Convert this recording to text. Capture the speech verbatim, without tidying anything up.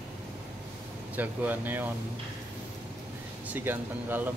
Jagoan neon, si ganteng kalem.